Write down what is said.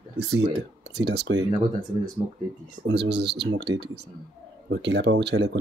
Isida, Cedar Square. Mina kodwa ngisebenza Smoke Daddies. Unosebenza Smoke Daddies. Okay, lapha ukutshayela khona.